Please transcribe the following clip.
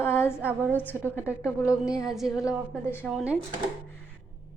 আজ আবারও ছোটোখাটো একটা ব্লগ নিয়ে হাজির হলাম আপনাদের সামনে।